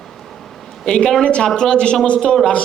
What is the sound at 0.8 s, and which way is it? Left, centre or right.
A woman's voice, left.